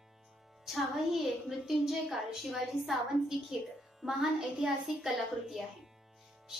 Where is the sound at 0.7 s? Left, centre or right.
Centre.